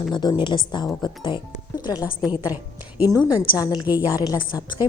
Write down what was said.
ಅನ್ನೋದು ನೆಲೆಸ್ತಾ ಹೋಗುತ್ತೆ. ನೋಡಿದ್ರಲ್ಲ ಸ್ನೇಹಿತರೆ, ಇನ್ನೂ ನನ್ನ ಚಾನಲ್ಗೆ ಯಾರೆಲ್ಲ ಸಬ್ಸ್ಕ್ರೈಬ್